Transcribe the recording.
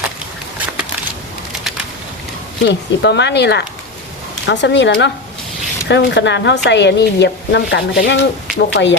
นี่สิประมาณนี้ล่ะ เอาส่ำนี้ล่ะเนาะ ขนาดเฮาใส่อันนี้เหยียบนำกันก็ยังบ่ค่อยอย